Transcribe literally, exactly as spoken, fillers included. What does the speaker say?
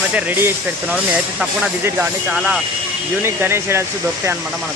అయితే రెడీ చేసి పెడుతున్నారు. మీరైతే తప్పకుండా విజిట్ కావండి. చాలా యూనిక్ గణేష్ ఐడల్స్ దొరుకుతాయి అనమాట మన.